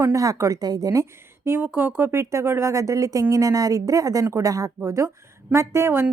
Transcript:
ಹಾಕ್ಕೊಳ್ತಾ ಇದ್ದೇನೆ. ನೀವು ಕೋಕೋಪೀಟ್ ತಗೊಳ್ಳುವಾಗ ಅದರಲ್ಲಿ ತೆಂಗಿನ ನಾರಿದ್ದರೆ ಅದನ್ನು ಕೂಡ ಹಾಕ್ಬೋದು. ಮತ್ತು ಒಂದು.